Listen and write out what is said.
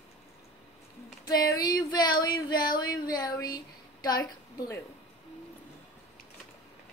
Very, very, very, very dark blue.